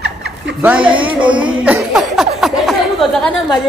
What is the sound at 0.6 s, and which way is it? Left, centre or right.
Speech, centre.